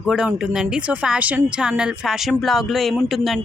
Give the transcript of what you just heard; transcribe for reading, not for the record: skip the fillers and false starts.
కూడా ఉంటుందండి. So fashion channel, fashion బ్లాగ్లో ఏముంటుందంటే.